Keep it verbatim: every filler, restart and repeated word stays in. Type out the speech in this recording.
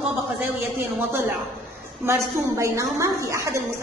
طابق زاويتين وضلع مرسوم بينهما في أحد المثلثين.